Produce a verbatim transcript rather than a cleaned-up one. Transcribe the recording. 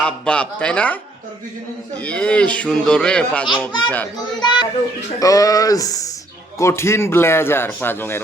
বাপ, তাই না? এই সুন্দর রে পাজং অফিসার, কঠিন ব্লেজার পাজংয়ের।